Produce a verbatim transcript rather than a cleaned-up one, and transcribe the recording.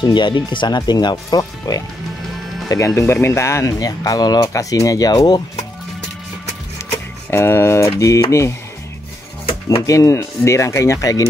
Jadi ke sana tinggal plek we. Tergantung permintaan ya. Kalau lokasinya jauh, eh, di ini mungkin dirangkainya kayak gini.